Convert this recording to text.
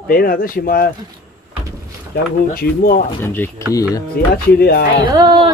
Bé là đó là mà chẳng hú chỉ mua. Chân gì kia. Gì á chi đi à.